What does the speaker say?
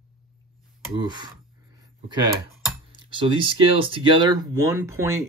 Oof. Okay. So these scales together, 1.